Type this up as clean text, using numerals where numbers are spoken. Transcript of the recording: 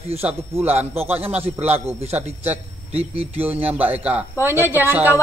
Review 1 bulan, pokoknya masih berlaku, bisa dicek di videonya Mbak Eka. Pokoknya jangan.